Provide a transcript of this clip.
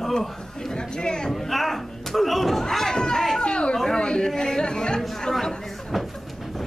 Oh. Hey, 2 or 3. Strikes.